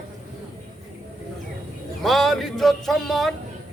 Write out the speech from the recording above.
মান, ইজ্জত, সম্মান।